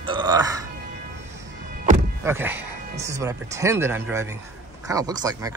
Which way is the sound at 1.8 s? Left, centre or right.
Right.